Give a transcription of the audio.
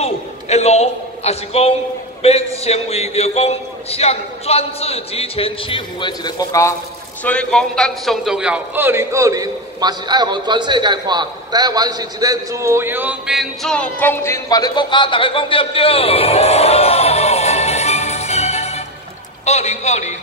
的路，也是讲欲成为著讲向专制集权屈服的一个国家。所以讲，咱上重要，2020嘛是爱予全世界看，台湾是一个自由民主、讲人权的国家，大家讲对毋对？2020。